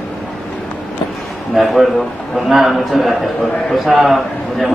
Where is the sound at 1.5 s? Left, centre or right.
Centre.